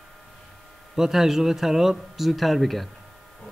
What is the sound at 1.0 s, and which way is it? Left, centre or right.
Speech, centre.